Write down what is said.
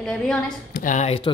El de Biones. Ah, esto.